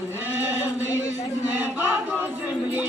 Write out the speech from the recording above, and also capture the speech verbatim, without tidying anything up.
Ангели з неба до землі.